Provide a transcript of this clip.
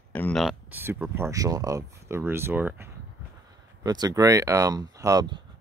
am not super partial of the resort, but it's a great hub.